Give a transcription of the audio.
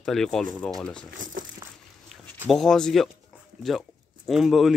Haftalik qoldi, xudo xolasa. Bahosiga 10 va.